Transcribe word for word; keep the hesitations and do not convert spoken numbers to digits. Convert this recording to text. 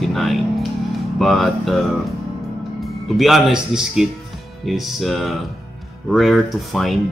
But uh, to be honest, this kit is uh, rare to find.